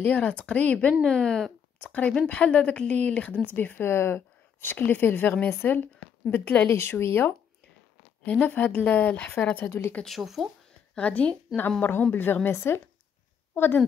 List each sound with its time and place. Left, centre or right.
0.0 s a woman's voice: left
1.9 s a woman's voice: left
3.8 s a woman's voice: left
6.7 s speech: left
8.3 s a woman's voice: left
9.7 s speech: left
10.0 s speech: centre
11.0 s a woman's voice: left